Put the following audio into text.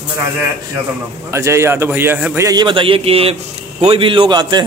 मेरा अजय यादव नाम है। अजय यादव भैया हैं। भैया ये बताइए कि कोई भी लोग आते हैं।